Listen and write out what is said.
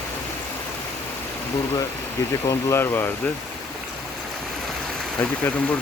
Burada gecekondular vardı. Hacı Kadın burada.